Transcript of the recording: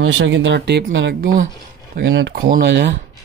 हमेशा की तरह टेप में रख दूँगा ताकि नट खो ना जाए।